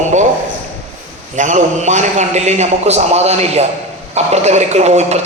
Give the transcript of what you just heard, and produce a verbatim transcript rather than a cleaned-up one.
പോകുമ്പോൾ ഞങ്ങൾ ഉമ്മാനെ കണ്ടില്ലേ നമുക്ക് സമാധാനമില്ല. അപ്പുറത്തെ വരയ്ക്ക് പോകും, ഇപ്പുറത്തെ.